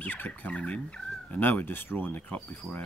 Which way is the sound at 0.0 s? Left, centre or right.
Left.